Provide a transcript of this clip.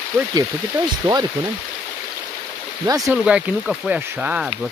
Por quê? Porque tem um histórico, né? Não é assim um lugar que nunca foi achado.